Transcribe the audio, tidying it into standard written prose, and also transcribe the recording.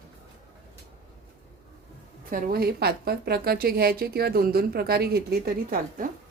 सर्व हे 5-5 प्रकारचे घ्यायचे किंवा 2-2 प्रकारे घेतले तरी चालतं.